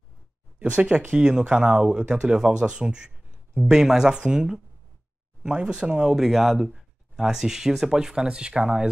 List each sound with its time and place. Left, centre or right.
0.6 s speech: right